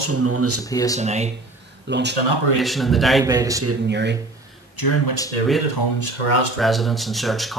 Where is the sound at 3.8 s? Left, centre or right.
Right.